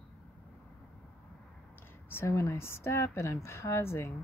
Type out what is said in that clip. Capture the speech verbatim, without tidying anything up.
So when I stop and I'm pausing,